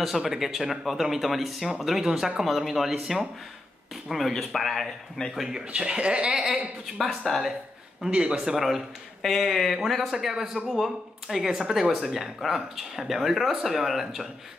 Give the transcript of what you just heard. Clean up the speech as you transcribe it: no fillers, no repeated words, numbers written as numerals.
Non so perché, cioè, ho dormito malissimo, ho dormito un sacco ma ho dormito malissimo. Non mi voglio sparare nei coglioni, cioè, basta Ale, non dire queste parole. E una cosa che ha questo cubo è che sapete che questo è bianco, no? Cioè, abbiamo il rosso, abbiamo l'arancione.